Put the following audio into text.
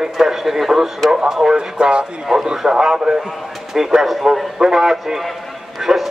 34 Brusno a OSK Hodruša Hámre víťazstvom domácich.